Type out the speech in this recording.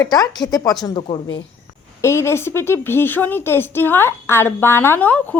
এটা খেতে পছন্দ করবে। এই রেসিপিটি ভীষণই টেস্টি হয় আর বানানো খুব।